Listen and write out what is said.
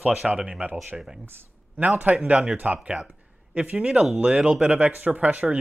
Flush out any metal shavings. Now tighten down your top cap. If you need a little bit of extra pressure,